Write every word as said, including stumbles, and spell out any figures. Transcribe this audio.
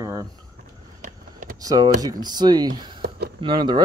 Room. So as you can see, none of the rest.